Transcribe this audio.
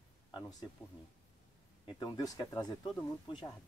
a não ser por mim. Então Deus quer trazer todo mundo para o jardim.